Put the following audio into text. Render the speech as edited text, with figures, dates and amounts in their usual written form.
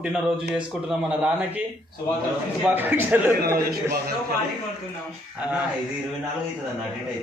పుట్టినరోజు చేసుకుంటున్నాం మన రానకి శుభాకాంక్షలు. ఇది 24 అవుతుంది అన్న.